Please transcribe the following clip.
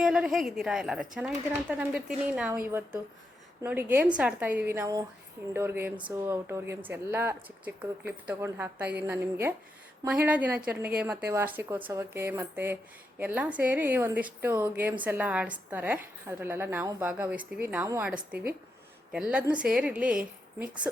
ಎಲ್ಲರೂ ಹೇಗಿದ್ದೀರಾ? ಎಲ್ಲರೂ ಚೆನ್ನಾಗಿದ್ದೀರಾ ಅಂತ ನಂಬಿರ್ತೀನಿ. ನಾವು ಇವತ್ತು ನೋಡಿ ಗೇಮ್ಸ್ ಆಡ್ತಾಯಿದ್ದೀವಿ. ನಾವು indoor games, outdoor games ಎಲ್ಲ ಚಿಕ್ಕ ಚಿಕ್ಕ ಕ್ಲಿಪ್ ತೊಗೊಂಡು ಹಾಕ್ತಾಯಿದ್ದೀನಿ ನಾನು ನಿಮಗೆ. ಮಹಿಳಾ ದಿನಾಚರಣೆಗೆ ಮತ್ತು ವಾರ್ಷಿಕೋತ್ಸವಕ್ಕೆ ಮತ್ತು ಎಲ್ಲ ಸೇರಿ ಒಂದಿಷ್ಟು ಗೇಮ್ಸ್ ಎಲ್ಲ ಆಡಿಸ್ತಾರೆ. ಅದರಲ್ಲೆಲ್ಲ ನಾವು ಭಾಗವಹಿಸ್ತೀವಿ, ನಾವು ಆಡಿಸ್ತೀವಿ. ಎಲ್ಲದನ್ನೂ ಸೇರಿರಲಿ ಮಿಕ್ಸ್.